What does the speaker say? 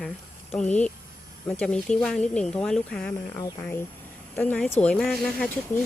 ตรงนี้ มันจะมีที่ว่างนิดหนึ่งเพราะว่าลูกค้ามาเอาไป ต้นไม้สวยมากนะคะ ชุดนี้